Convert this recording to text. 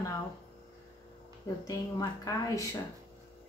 Eu tenho uma caixa.